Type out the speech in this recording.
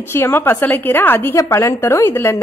நிச்சயமா பசலைக்கீரை அதிக பலன் தரும். இதுல